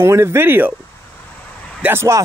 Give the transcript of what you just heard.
Doing the video. That's why I